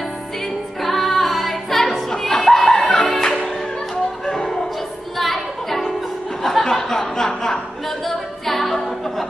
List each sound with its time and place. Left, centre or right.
0.8 s music: centre
5.1 s a sound: centre
7.2 s a capella: centre